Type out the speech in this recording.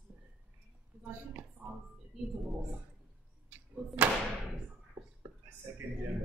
Minute, because I think that song, it needs a little something. Let's see what the song. I second Jim.